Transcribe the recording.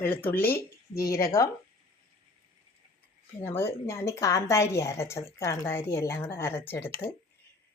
വെളുത്തുള്ളി, ജീരകം, പിന്നെ ഞാൻ കാന്താരി അരച്ചത്, കാന്താരി എല്ലാം കൂടെ അരച്ചെടുത്ത്.